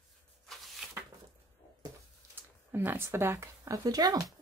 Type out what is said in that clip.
And that's the back of the journal.